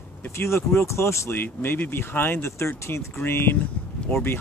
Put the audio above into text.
If you look real closely, maybe behind the 13th green or behind